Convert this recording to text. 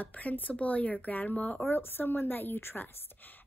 A principal, your grandma, or someone that you trust.